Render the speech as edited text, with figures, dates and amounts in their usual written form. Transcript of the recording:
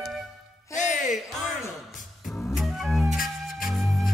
Hey, Arnold!